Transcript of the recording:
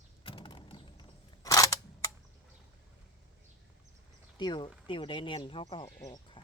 ติ้วได้แน่นเฮาก็เอาออกค่ะ